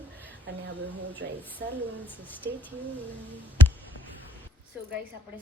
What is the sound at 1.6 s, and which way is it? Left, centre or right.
Speech, right.